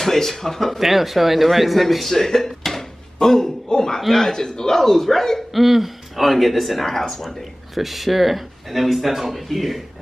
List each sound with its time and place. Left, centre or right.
0.0 s speech: centre
0.7 s a man's voice: centre; by 4.7 s left
4.7 s speech: centre
5.5 s speech: centre
7.7 s speech: centre